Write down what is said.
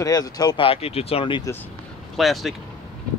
It has a tow package. It's underneath this plastic.